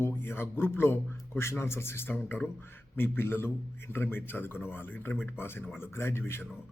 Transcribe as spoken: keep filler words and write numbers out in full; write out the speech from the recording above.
ఆ గ్రూప్లో question answers ఇస్తూ ఉంటారు. మీ పిల్లలు ఇంటర్మీడియట్ చదువుకున్న వాళ్ళు, ఇంటర్మీడియట్ పాస్ అయిన వాళ్ళు, గ్రాడ్యుయేషను.